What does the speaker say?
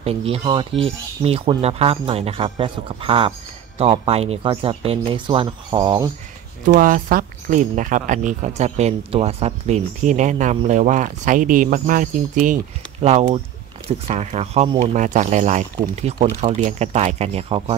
เป็นยี่ห้อที่มีคุณภาพหน่อยนะครับเพื่อสุขภาพ ต่อไปเนี่ยก็จะเป็นในส่วนของตัวซับกลิ่นนะครับ อันนี้ก็จะเป็นตัวซับกลิ่นที่แนะนำเลยว่าใช้ดีมากๆจริงๆ เราศึกษาหาข้อมูลมาจากหลายๆ กลุ่มที่คนเขาเลี้ยงกระต่ายกันเนี่ยเขาก็